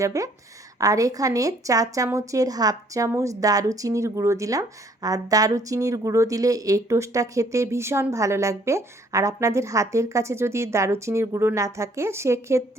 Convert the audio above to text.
যাবে। আর এখানে চা চামচের হাফ চামচ দারুচিনির গুঁড়ো দিলাম। আর দারুচিনির গুঁড়ো দিলে এই টোস্টটা খেতে ভীষণ ভালো লাগবে। আর আপনাদের হাতের কাছে যদি দারুচিনির গুঁড়ো না থাকে সেক্ষেত্রে